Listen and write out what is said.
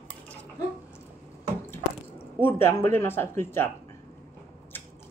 Udang boleh masak kicap.